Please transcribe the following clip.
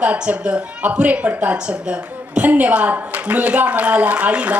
शब्द, अपुरे पडतात शब्द. धन्यवाद. मुलगा म्हणाला आईला.